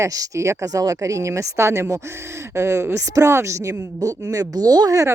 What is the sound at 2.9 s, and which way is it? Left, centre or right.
Speech, right.